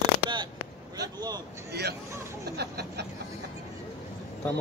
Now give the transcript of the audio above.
Back where they belong. Yeah.